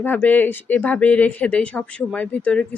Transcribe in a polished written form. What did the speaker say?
এভাবেই রেখে দেই সব সময়, ভিতরে।